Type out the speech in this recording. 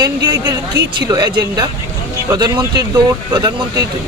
এনডিএদের কি ছিল এজেন্ডা? প্রধানমন্ত্রীর দৌড়, প্রধানমন্ত্রীর।